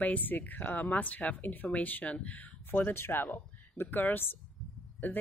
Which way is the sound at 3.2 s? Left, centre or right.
Left.